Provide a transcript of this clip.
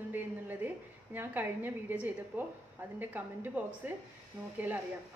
എന്നുള്ളത് ഞാൻ കഴിഞ്ഞ വീഡിയോ ചെയ്തപ്പോൾ അതിന്റെ കമൻറ്റ് ബോക്സ് നോക്കിയാൽ അറിയാം.